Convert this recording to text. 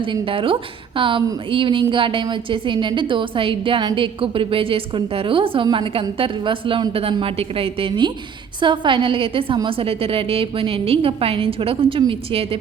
తింటారు. ఈవినింగ్ ఆ టైం వచ్చేసి ఏంటంటే దోశ, ఇడ్లీ అలాంటివి ఎక్కువ ప్రిపేర్ చేసుకుంటారు. సో మనకంతా రివర్స్లో ఉంటుంది అనమాట ఇక్కడైతేని. సో ఫైనల్గా అయితే సమోసాలు అయితే రెడీ అయిపోయినాయండి. ఇంకా పైనుంచి కూడా కొంచెం మిర్చి అయితే.